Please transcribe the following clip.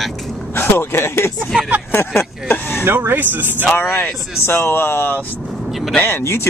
Okay. Just kidding. No racist. No All right. Racist. So, man, YouTube.